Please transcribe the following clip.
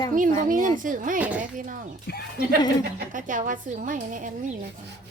มินบ่มีเงินซื้อไม้ไหมพี่น้อง เขาจะว่าซื้อไม้ในแอดมินนะคะ